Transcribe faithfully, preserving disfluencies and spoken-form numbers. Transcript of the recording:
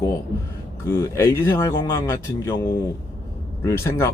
그 엘지생활건강 같은 경우를 생각.